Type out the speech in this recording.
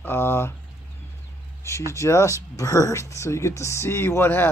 She just birthed, so you get to see what happened.